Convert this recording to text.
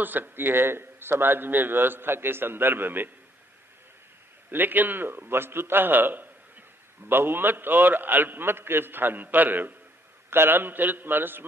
हो सकती है समाज में व्यवस्था के संदर्भ में, लेकिन वस्तुतः बहुमत और अल्पमत के स्थान पर का रामचरितमानस।